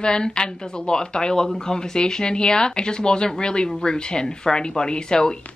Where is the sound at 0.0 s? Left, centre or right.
Left.